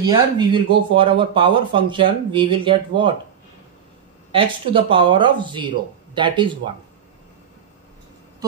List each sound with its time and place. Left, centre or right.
0.1 s speech: centre
4.3 s speech: centre